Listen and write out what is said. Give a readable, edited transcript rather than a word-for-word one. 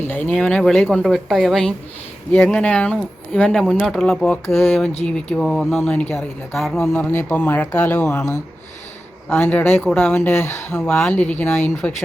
ഇനി അവനെ വെളിയിൽ കൊണ്ട് വിട്ട ഇവൻ എങ്ങനെയാണ് ഇവന്റെ മുന്നോട്ടുള്ള പോക്ക്, ഇവൻ ജീവിക്കുമോ എന്നൊന്നും എനിക്കറിയില്ല. കാരണം എന്ന് പറഞ്ഞാൽ ഇപ്പം മഴക്കാലവുമാണ്. അതിന്റെ ഇടയിൽ കൂടെ അവന്റെ വാലിലിരിക്കുന്ന ആ ഇൻഫെക്ഷൻ.